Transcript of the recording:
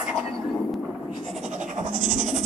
(no speech)